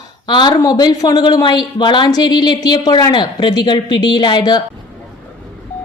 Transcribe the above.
ആറ് മൊബൈൽ ഫോണുകളുമായി വളാഞ്ചേരിയിലെത്തിയപ്പോഴാണ് പ്രതികൾ പിടിയിലായത്.